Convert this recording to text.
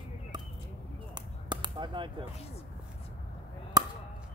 5-9-2.